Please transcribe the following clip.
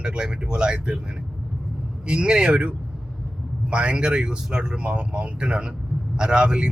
Climate പോലെ ആയിത്തീർന്നതിന്. ഇങ്ങനെയൊരു ഭയങ്കര യൂസ്ഫുൾ ആയിട്ടുള്ളൊരു മൗണ്ടൻ ആണ് അരാവല്ലി